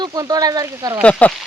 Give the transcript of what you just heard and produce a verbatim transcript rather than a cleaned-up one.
पण तोडायसारखे करवा.